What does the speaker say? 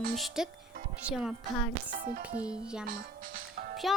Almıştık. Pijama partisi pijama. Pijama.